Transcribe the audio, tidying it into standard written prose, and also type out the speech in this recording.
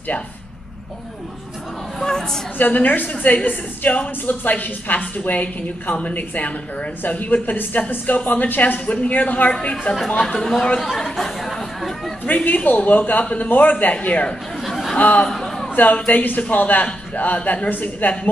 Death. What? So the nurse would say, "Mrs. Jones looks like she's passed away. Can you come and examine her?" And so he would put his stethoscope on the chest, wouldn't hear the heartbeat, sent them off to the morgue. 3 people woke up in the morgue that year. So they used to call that.